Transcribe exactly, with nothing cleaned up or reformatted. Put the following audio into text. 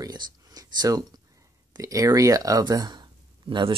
So the area of another